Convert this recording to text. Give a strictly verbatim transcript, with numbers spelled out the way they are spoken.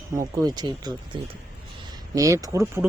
மொக்கு வச்சுக்கிட்டு இருக்குது. இது நேற்று கூட புடு.